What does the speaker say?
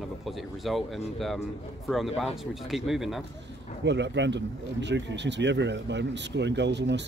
Another positive result, and through on the bounce, and we just keep moving now. What about Brandon Ojukwu? He seems to be everywhere at the moment, scoring goals almost.